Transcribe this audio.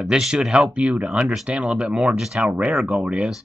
This should help you to understand a little bit more just how rare gold is.